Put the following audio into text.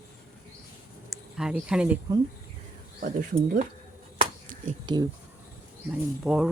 আর এখানে দেখুন কত সুন্দর একটি মানে বড়।